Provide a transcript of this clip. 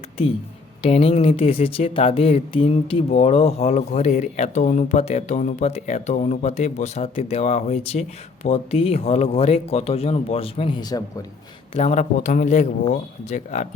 ব্যক্তি ট্রেনিং নিতে এসেছে, তাদের তিনটি বড় হল ঘরের এত অনুপাত, এত অনুপাত, এত অনুপাতে বসাতে দেওয়া হয়েছে। প্রতি হল ঘরে কতজন বসবেন হিসাব করি। তাহলে আমরা প্রথমে লিখব যে 8।